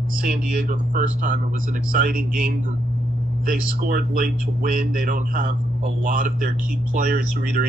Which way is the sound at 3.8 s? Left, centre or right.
Right.